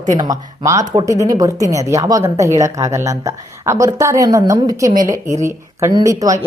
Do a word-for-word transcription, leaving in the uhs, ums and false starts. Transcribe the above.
ಬರ್ತೀನಮ್ಮ, ಮಾತು ಕೊಟ್ಟಿದ್ದೀನಿ, ಬರ್ತೀನಿ, ಅದು ಯಾವಾಗಂತ ಹೇಳೋಕ್ಕಾಗಲ್ಲ ಅಂತ. ಆ ಬರ್ತಾರೆ ಅನ್ನೋ ನಂಬಿಕೆ ಮೇಲೆ ಇರಿ ಖಂಡಿತವಾಗಿ.